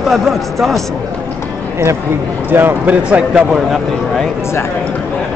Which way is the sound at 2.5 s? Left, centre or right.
Right.